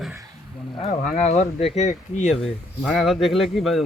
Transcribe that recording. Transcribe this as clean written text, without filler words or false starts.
হ্যাঁ, ভাঙা ঘর দেখে কি হবে? ভাঙা ঘর দেখলে কি?